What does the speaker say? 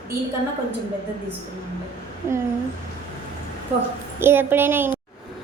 దీనికన్నా కొంచెం పెద్దది తీసుకున్నాను. ఇది ఎప్పుడైనా.